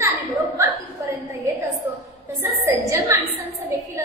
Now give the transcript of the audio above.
बरोबर तिथपर्यंत येत असतो. तसंच सज्जन माणसांचं देखील.